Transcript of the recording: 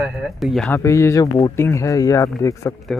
है। तो यहाँ पे ये जो बोटिंग है ये आप देख सकते हो।